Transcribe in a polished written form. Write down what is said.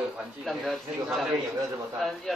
环境，让它那个房间有没有这么大？